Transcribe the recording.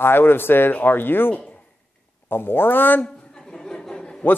I would have said, are you a moron? What's